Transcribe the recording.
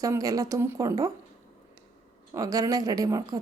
ಕಮ್ಗೆಲ್ಲ ತುಂಬಿಕೊಂಡು ಒಗ್ಗರಣೆಗೆ ರೆಡಿ ಮಾಡ್ಕೊ.